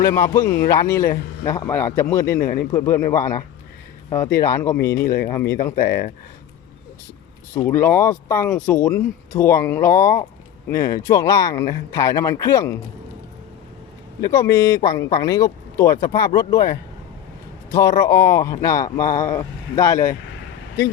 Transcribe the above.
เลยมาพึ่งร้านนี้เลยนะมันอาจจะมืดนิดหนึ่งอันนี้เพื่อนๆไม่ว่านะ ที่ร้านก็มีนี่เลยครับมีตั้งแต่ ศูนย์ล้อตั้งศูนย์ถ่วงล้อเนี่ยช่วงล่างนะถ่ายน้ำมันเครื่อง แล้วก็มีฝั่งนี้ก็ตรวจสภาพรถด้วยทรอนะมาได้เลย